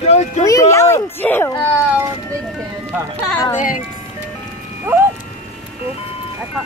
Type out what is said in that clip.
Who are you yelling to? Oh, big kid. Thanks. Ooh. I caught.